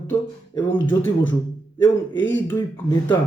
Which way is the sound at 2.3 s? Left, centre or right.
Centre.